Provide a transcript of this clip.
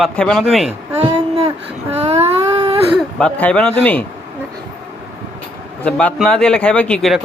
ভাত খাইবা না তুমি? ভাত খাইবা না তুমি? আচ্ছা, ভাত না দিলে খাইবা কি করে?